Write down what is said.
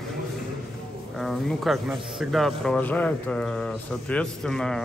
Ну как, нас всегда провожают, соответственно.